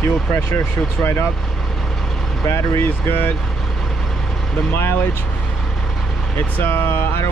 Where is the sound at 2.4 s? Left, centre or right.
Left.